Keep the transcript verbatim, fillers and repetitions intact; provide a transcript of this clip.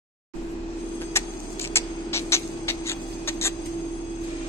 (no speech)